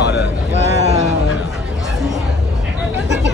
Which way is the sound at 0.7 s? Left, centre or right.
Centre.